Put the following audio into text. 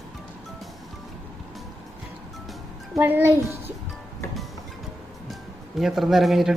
വെള്ളം ഒഴിക്കും. ഇനി എത്ര നേരം കഴിഞ്ഞിട്ട്?